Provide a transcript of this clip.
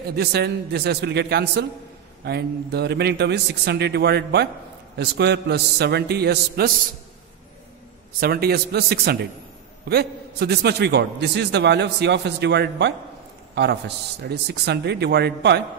This and this S will get cancelled, and the remaining term is 600 divided by S square plus 70S plus 70S plus 600. Okay, so this much we got. This is the value of C of S divided by R of S, that is 600 divided by.